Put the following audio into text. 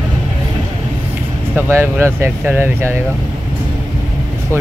इसका पैर पूरा फ्रैक्चर है बेचारे का। इसको।